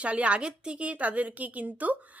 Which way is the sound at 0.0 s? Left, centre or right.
Centre.